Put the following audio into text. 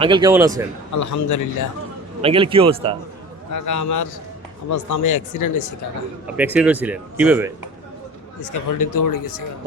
Uncle কেমন আছেন? আলহামদুলিল্লাহ। আঙ্কেল কি অবস্থা? কাকা আমার অবস্থা, আমি অ্যাক্সিডেন্ট হয়েছি কাকা। আপনি অ্যাক্সিডেন্ট হয়েছিলেন কিভাবে? স্ক্যাফোল্ডিং তো উড়ে গেছে।